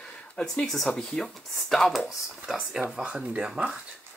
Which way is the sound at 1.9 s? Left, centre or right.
Centre.